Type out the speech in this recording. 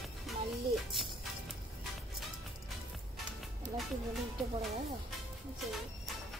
மல்லி எல்லாத்தையும் கொண்டு விட்டு போடவா? சரி.